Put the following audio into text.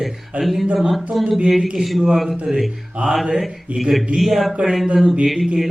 ಅಲ್ಲಿಂದ ಮತ್ತೊಂದು ಬೇಡಿಕೆ ಶುರುವಾಗುತ್ತದೆ. ಆದರೆ ಈಗ ಡಿ ಆ್ಯಪ್ ಕಡೆಯಿಂದನೂ ಬೇಡಿಕೆ ಇಲ್ಲ.